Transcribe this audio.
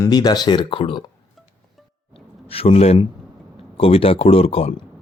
দাসের খুড়ো। শুনলেন কবিতা খুড়োর কল।